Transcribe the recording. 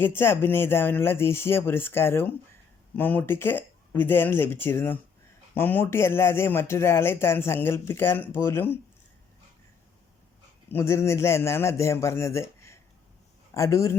മികച്ച അഭിനേതാവിനുള്ള ദേശീയ പുരസ്കാരവും മമ്മൂട്ടിക്ക് വിധേയന ലഭിച്ചിരുന്നു. മമ്മൂട്ടി അല്ലാതെ മറ്റൊരാളെ താൻ സങ്കല്പിക്കാൻ പോലും മുതിർന്നില്ല എന്നാണ് അദ്ദേഹം പറഞ്ഞത്. അടൂരിന്.